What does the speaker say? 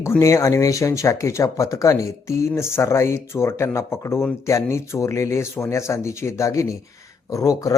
गुन्हे अन्वेषण शाखेच्या पथकाने तीन सराई चोरट्यांना पकडून त्यांनी चोरलेले सोन्या चांदीचे दागिने, रोख.